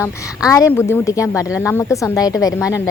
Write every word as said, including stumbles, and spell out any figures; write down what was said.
ആരെയും ബുദ്ധിമുട്ടിക്കാൻ പാടില്ല. നമുക്ക് സ്വന്തമായിട്ട് വരുമാനം.